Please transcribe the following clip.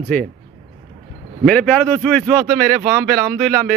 से। मेरे प्यारे दोस्तों, इस वक्त मेरे फार्म पे अल्हम्दुलिल्लाह।